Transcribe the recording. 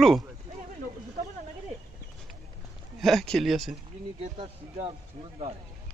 খেলি আছে।